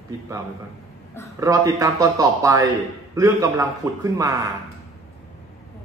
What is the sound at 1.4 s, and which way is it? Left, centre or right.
Speech, centre.